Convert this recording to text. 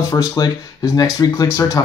First click, his next 3 clicks are tough.